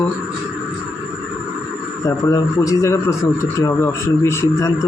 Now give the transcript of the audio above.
তারপরে দেখো 25 দাগের প্রশ্নের উত্তরটি হবে অপশন বি সিদ্ধান্ত।